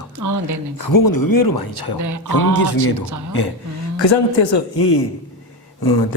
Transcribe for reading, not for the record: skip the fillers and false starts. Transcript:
아, 네네. 그 공은 의외로 많이 쳐요. 네. 아, 경기 중에도. 진짜요? 예. 그 상태에서 이